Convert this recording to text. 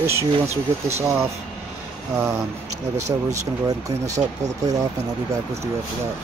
Issue once we get this off. Like I said, we're just going to go ahead and clean this up, pull the plate off, and I'll be back with you after that.